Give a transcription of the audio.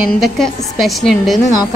എന്തൊക്കെ സ്പെഷ്യൽ ഉണ്ടെന്ന് നോക്കാം.